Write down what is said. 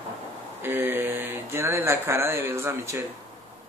Llénale la cara de besos a Michelle.